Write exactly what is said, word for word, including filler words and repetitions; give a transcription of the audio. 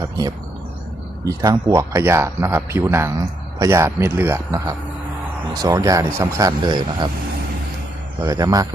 ครับเห็บ อีกทั้งพวกพยาธินะครับ ผิวหนังพยาธิเม็ดเลือดนะครับ นี่สองอย่างนี่สำคัญเลยนะครับ เราก็จะมัก